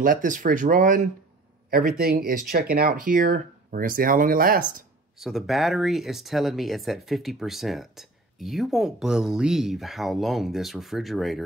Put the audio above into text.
Let this fridge run. Everything is checking out here. We're gonna see how long it lasts. So the battery is telling me it's at 50%. You won't believe how long this refrigerator